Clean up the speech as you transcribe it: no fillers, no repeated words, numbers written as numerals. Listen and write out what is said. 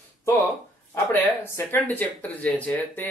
તો આપણે second chapter જે છે તે.